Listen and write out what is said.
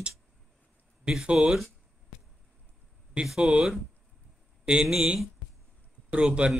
Before any proper.